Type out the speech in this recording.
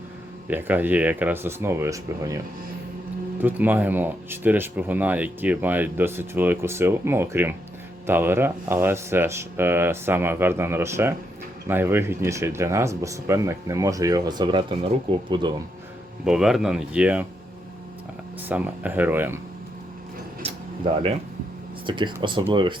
Яка є якраз основою шпигунів. Тут маємо 4 шпигуна, які мають досить велику силу, ну, окрім Талера, але все ж саме Вернон Роше найвигідніший для нас, бо суперник не може його забрати на руку опудалом, бо Вернон є саме героєм. Далі, з таких особливих